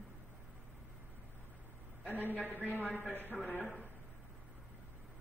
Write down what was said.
And then you got the green lungfish coming out.